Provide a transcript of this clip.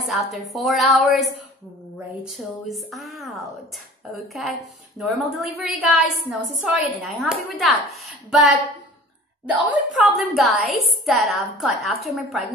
After 4 hours, Rachel is out. Okay, normal delivery, guys, no cesarean, and I'm happy with that. But the only problem, guys, that I've got after my pregnancy.